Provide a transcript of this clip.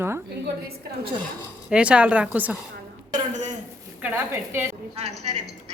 ఏ చాలు రా, కూసో. ఇక్కడ పెట్టే.